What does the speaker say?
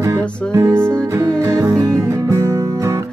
कसरी सके तिमीमा।